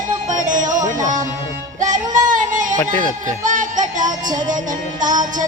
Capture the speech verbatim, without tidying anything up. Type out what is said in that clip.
ಪಡೆಯೋಣ. ಕರುಣಾನಯನ ಪಟ್ಟಿರತ್ತೆ. ಕೃಪಾ ಕಟಾಕ್ಷದ ಗಂಧಾಕ್ಷ.